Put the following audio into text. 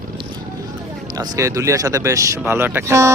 আজকে ধুলিয়ার সাথে বেশ ভালো একটা খেলা।